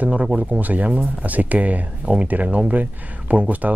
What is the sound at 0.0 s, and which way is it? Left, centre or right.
Speech, right.